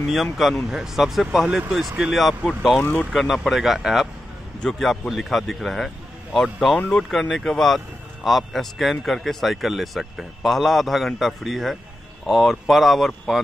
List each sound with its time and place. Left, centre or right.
0.1 s speech: centre
2.8 s speech: left
3.1 s speech: centre